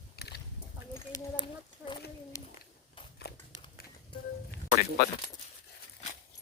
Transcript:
Pag ikay nilagnat, Sherwin. Button.